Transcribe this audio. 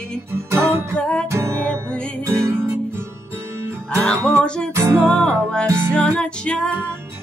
О, как мне быть? А может, снова все начать?